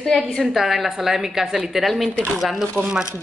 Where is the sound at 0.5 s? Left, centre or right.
Centre.